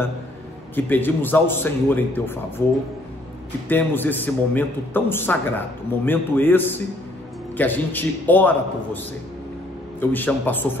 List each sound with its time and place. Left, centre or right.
0.7 s a man's voice: centre
3.6 s a man's voice: centre